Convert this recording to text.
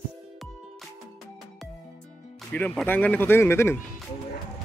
ඉඩම් පටන් ගන්නෙ කොතනින්ද? මෙතනින්ද? ඔව්.